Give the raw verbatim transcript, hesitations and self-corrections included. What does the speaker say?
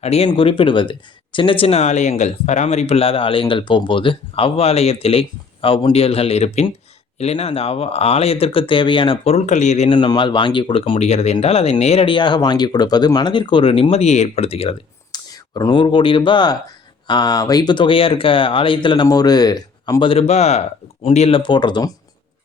அடியேன் குறிப்பிடுவது, சின்ன சின்ன ஆலயங்கள், பராமரிப்பு இல்லாத ஆலயங்கள் போகும்போது அவ்வாலயத்திலே அவ்வுண்டியல்கள் இருப்பின், இல்லைன்னா அந்த அவ ஆலயத்திற்கு தேவையான பொருட்கள் ஏதேனும் நம்மால் வாங்கி கொடுக்க முடிகிறது என்றால் அதை நேரடியாக வாங்கி கொடுப்பது மனதிற்கு ஒரு நிம்மதியை ஏற்படுத்துகிறது. ஒரு நூறு கோடி ரூபாய் வைப்பு தொகையாக இருக்க ஆலயத்தில் நம்ம ஒரு ஐம்பது ரூபாய் உண்டியலில் போடுறதும்.